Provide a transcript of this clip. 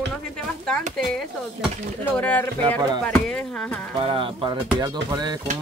Uno siente bastante eso, lograr repellar dos paredes, ajá. Para repellar dos paredes con